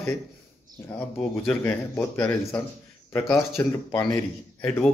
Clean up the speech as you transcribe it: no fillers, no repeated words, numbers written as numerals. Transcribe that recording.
थे, अब वो गुजर गए हैं, बहुत प्यारे इंसान, प्रकाश चंद्र पानेरी,